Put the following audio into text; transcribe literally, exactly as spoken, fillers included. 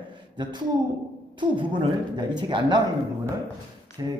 이제 two, two 부분을, 이제 이 책에 안 나와 있는 부분을 제.